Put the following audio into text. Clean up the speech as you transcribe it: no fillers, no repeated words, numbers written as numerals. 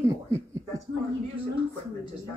That's part of music equipment, is that?